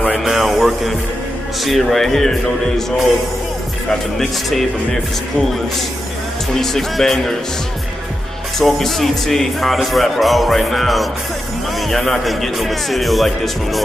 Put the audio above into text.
Right now, working. You see it right here, no days off. Got the mixtape, America's Coolest, 26 bangers. Talking CT, hottest rapper out right now. I mean, y'all not gonna get no material like this from no